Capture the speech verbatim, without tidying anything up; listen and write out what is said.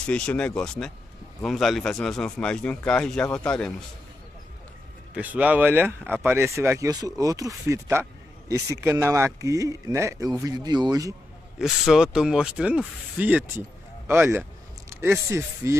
Fecha o negócio, né? Vamos ali fazer mais uma filmagem de um carro e já voltaremos. Pessoal, olha, apareceu aqui outro Fiat, tá? Esse canal aqui, né? O vídeo de hoje, eu só tô mostrando Fiat. Olha, esse Fiat.